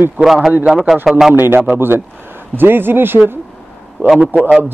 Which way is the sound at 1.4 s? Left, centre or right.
Right.